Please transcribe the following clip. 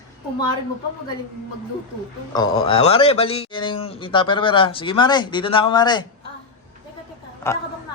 Kumari mo pa, magaling magluto to. Oo, ah, Mare, bali yan yung Tupperware ah. Sige, Mare, dito na ako, Mare. Ah, teka, teka. Wala ka bang